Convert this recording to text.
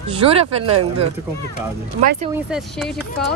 Jura, Fernando? É muito complicado. Mas seu Insta é cheio de fotos.